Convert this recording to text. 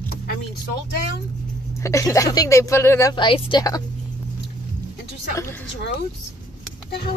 I mean salt down? I think they put enough ice down. And do something with these roads? What the hell?